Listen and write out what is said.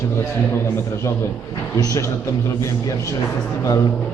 Wydać film pełnometrażowy. Już 6 lat temu zrobiłem pierwszy festiwal.